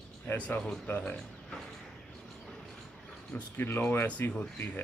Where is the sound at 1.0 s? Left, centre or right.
Centre.